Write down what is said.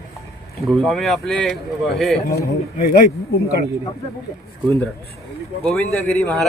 स्वामी आपले हे गोविंदराज. गोविंदगिरी महाराज.